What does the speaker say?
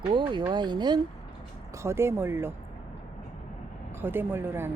요 아이는 거대몰로라는.